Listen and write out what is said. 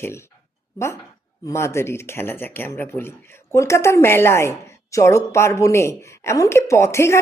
বা মাদারির খেলা যাকে আমরা বলি। কলকাতার মেলায়, চড়ক পার্বণে, এমনকি পথে।